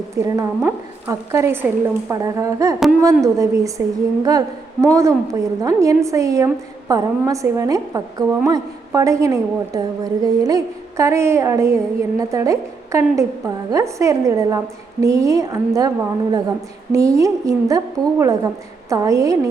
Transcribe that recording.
திருநாமம் அக்கறை செல்லும் படகாக முன்வந்துதவி செய்யுங்கள். மோதும் புயல்தான் என் செய்யும். பரமசிவனே பக்குவமாய் படகினை ஓட்ட வருகையிலே கரையை அடைய என்ன தடை? கண்டிப்பாக சேர்ந்திடலாம். நீயே அந்த வானுலகம், நீயே இந்த பூவுலகம், தாயே.